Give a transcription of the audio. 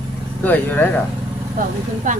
เคยอยู่ได้ล่ะ บอกให้เพิ่นฟัง